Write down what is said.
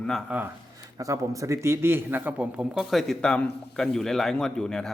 นะ นะครับผมสถิติดีนะครับผมผมก็เคยติดตามกันอยู่หลายๆงวดอยู่แนวทาง